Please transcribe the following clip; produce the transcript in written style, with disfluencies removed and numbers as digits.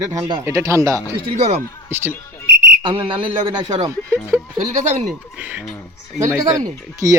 এটা ঠান্ডা। এটা ঠান্ডা। স্টিল গরম। স্টিল। আপনার নানির লগে নাই সরম। শরীরটা যাবেন নি? শরীরটা যাবেন নি? কি?